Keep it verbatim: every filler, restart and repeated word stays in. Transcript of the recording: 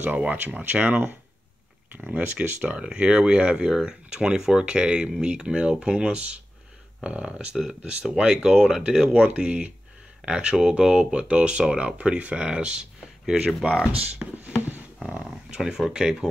All watching my channel. And let's get started. Here we have your twenty-four K Meek Mill Pumas. Uh, it's the it's the white gold. I did want the actual gold, but those sold out pretty fast. Here's your box. Uh, twenty-four K Puma.